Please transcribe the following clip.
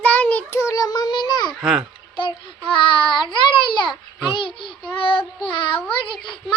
दाणी ठेवलं मम्मीनं. तर रडायला आणि वर.